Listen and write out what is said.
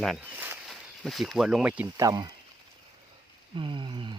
นั่น มันสิขวดลงมากินต่ำ